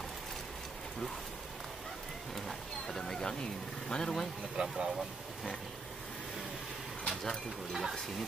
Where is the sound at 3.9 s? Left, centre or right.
Centre.